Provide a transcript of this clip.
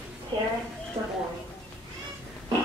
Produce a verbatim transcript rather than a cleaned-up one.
Terence Savoy.